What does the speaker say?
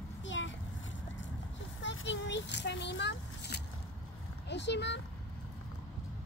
Yeah. She's collecting leaves for me, Mom. Is she, Mom?